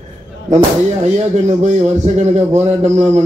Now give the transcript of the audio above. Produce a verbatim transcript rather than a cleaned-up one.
நம்ம ஐயா ஐயா கண்ணு போய் வருஷக்கணக்காக போராட்டம்லாம்.